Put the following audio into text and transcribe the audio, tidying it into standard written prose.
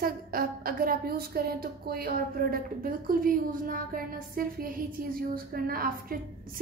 अगर आप यूज़ करें तो कोई और प्रोडक्ट बिल्कुल भी यूज़ ना करना, सिर्फ यही चीज़ यूज़ करना। आफ्टर।